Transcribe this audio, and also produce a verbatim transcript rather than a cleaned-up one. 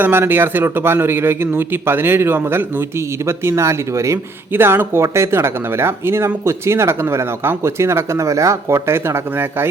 ശതമാനം D R സിയിൽ ഒട്ടുപാലിന് ഒരു കിലോയ്ക്ക് നൂറ്റി പതിനേഴ് രൂപ മുതൽ നൂറ്റി ഇരുപത്തിനാല് രൂപ വരെയും. ഇതാണ് കോട്ടയത്ത് നടക്കുന്ന വില. ഇനി നമുക്ക് കൊച്ചിയിൽ നടക്കുന്ന വില നോക്കാം. കൊച്ചിയിൽ നടക്കുന്ന വില കോട്ടയത്ത് നടക്കുന്നതിനേക്കായി.